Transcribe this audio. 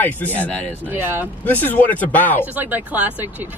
This is Yeah, that is nice. Yeah. This is what it's about. It's just like the classic cheese.